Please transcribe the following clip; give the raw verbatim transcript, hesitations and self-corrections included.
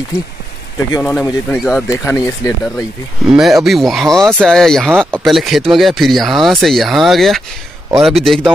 थी, क्योंकि उन्होंने मुझे इतनी ज़्यादा देखा नहीं है इसलिए डर रही थी। मैं अभी वहाँ से आया यहाँ, पहले खेत में गया, फिर यहाँ से यहाँ आ गया और अभी देखता हूँ।